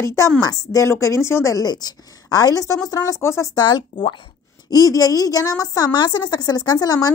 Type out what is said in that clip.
Más de lo que viene siendo de leche. Ahí les estoy mostrando las cosas tal cual. Y de ahí ya nada más amasen hasta que se les canse la mano.